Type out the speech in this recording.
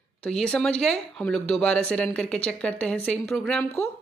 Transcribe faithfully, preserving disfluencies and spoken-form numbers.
तो ये समझ गए हम लोग। दोबारा से रन करके चेक करते हैं सेम प्रोग्राम को।